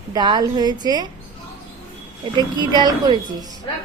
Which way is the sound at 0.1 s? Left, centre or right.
Centre.